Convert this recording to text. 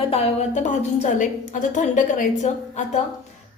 डाळ आता भाजून झाले, आता थंड करायचं. आता.